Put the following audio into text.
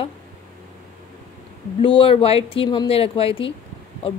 Blue और white theme हमने रखवाई थी और।